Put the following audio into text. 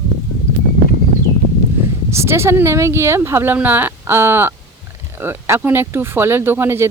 স্টেশনে নেমে গিয়ে ভাবলাম না এখন একটু ফলের দোকানে যেতে।